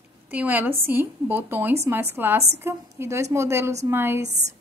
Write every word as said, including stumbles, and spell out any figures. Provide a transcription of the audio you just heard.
Tenho ela assim, botões, mais clássica, e dois modelos mais